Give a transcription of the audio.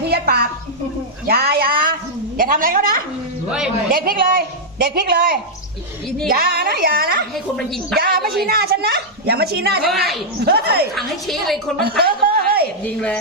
พริกยัดปาก อย่า อย่า อย่าทำอะไรเขานะ เฮ้ย เด็ดพริกเลย เด็ดพริกเลย อีนี่ อย่านะ อย่านะ ให้คนมายิงตาย อย่ามาชี้หน้าฉันนะ อย่ามาชี้หน้าฉันนะ เฮ้ย เฮ้ย สั่งให้ชี้เลย คนมาตาย เฮ้ย ยิงเลย